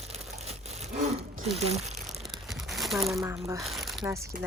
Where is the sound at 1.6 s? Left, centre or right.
Right.